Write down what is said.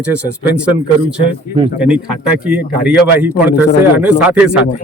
છે, સસ્પેન્શન કર્યું છે, એની ખાતાકીય કાર્યવાહી પણ થશે અને સાથે સાથે.